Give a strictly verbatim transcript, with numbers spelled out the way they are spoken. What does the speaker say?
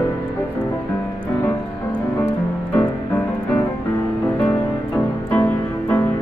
(no speech)